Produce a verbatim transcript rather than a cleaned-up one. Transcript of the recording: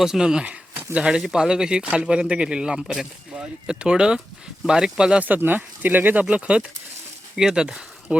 बसणार नाही. झाडाची पालं कशी खालपर्यंत गेलेली, लांबपर्यंत. तर थोडं बारीक पालं असतात ना, ती लगेच आपलं खत घेतात.